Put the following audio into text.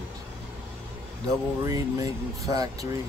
Double reed making factory.